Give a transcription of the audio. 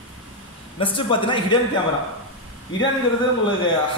Next பார்த்தீங்கன்னா hidden camera. ஹிடன்ங்கிறது உங்களுக்கு.